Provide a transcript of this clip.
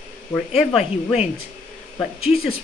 wherever he went. But Jesus